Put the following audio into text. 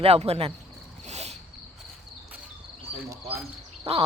แล้วเพิ่นนั่น ใส่หมวกก่อน ต้อง